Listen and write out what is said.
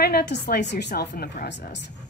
Try not to slice yourself in the process.